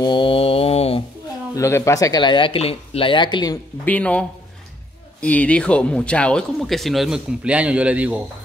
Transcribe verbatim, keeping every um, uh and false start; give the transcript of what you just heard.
Oh, lo que pasa es que la Jacqueline, la Jacqueline vino y dijo, mucha, hoy como que si no es mi cumpleaños. Yo le digo,